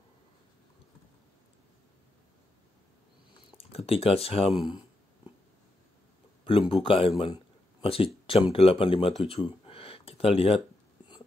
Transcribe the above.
Ketika saham belum buka, teman, masih jam 8.57. Kita lihat.